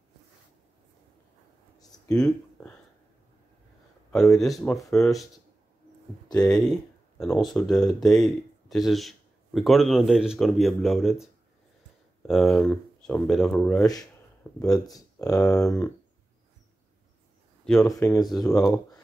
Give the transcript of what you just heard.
Scoop. By the way, this is my first day, and also the day this is recorded on the day this is going to be uploaded. So I'm a bit of a rush, but the other thing is as well,